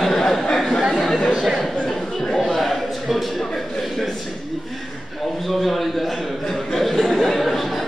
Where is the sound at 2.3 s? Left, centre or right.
Centre.